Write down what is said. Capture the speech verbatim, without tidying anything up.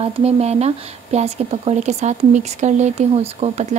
बाद में मैं ना प्याज के पकौड़े के साथ मिक्स कर लेती हूँ उसको, पतला।